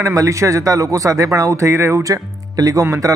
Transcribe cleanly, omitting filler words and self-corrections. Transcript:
અને મલેશિયા જતા લોકો સાથે પણ આવું થઈ રહ્યું છે. ટેલિકોમ મંત્રાલય.